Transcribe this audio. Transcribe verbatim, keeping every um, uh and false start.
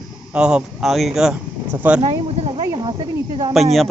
अब अब आगे का सफ़र। नहीं, मुझे लग रहा है यहाँ से भी नीचे जाना है। पहिया।